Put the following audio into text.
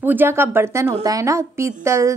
पूजा का बर्तन होता है ना, पीतल।